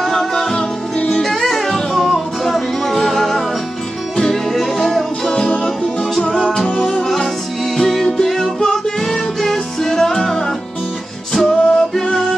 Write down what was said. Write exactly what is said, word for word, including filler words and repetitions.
Eu vou clamar, eu vou buscar tua face, teu poder descerá sobre a